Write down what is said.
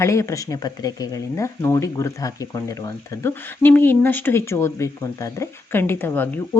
ಹಳೆಯ ಪ್ರಶ್ನೆ ಪತ್ರಿಕೆಗಳಿಂದ ನೋಡಿ ಗುರುತು ಹಾಕಿಕೊಂಡಿರುವಂಥದ್ದು. ನಿಮಗೆ ಇನ್ನಷ್ಟು ಹೆಚ್ಚು ಓದಬೇಕು ಅಂತಾದರೆ ಖಂಡಿತವಾಗಿಯೂ.